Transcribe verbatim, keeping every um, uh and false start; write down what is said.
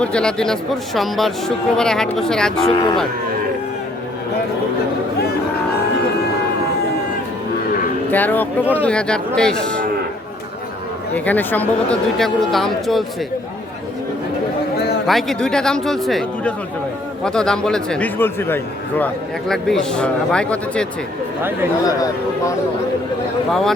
জেলা দিনাজপুর। সোমবার শুক্রবারে হাট বসে, আজ শুক্রবার তেরো অক্টোবর দুই হাজার তেইশ। এখানে সম্ভবত দুইটা গরু দাম চলছে। ভাই, কি দুইটা দাম চলছে? দুইটা চলছে ভাই। কত দাম বলেছেন? বিশ বলছি ভাই জোড়া। এক লাখ বিশ। আর ভাই কত চেয়েছে? ভাই। বাউান্ন।